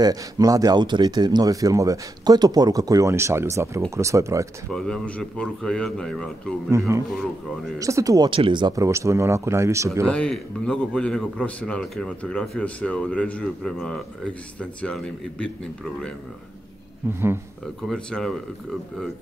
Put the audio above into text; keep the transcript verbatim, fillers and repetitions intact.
Mlade autore i te nove filmove. Koja je to poruka koju oni šalju zapravo kroz svoje projekte? Pa ne može poruka jedna, ima tu milion mm-hmm. poruka. Oni... Šta ste tu uočili zapravo što vam je onako najviše pa bilo? Naj, mnogo bolje nego profesionalna kinematografija se određuju prema egzistencijalnim i bitnim problemima. Mm-hmm. Komercijalna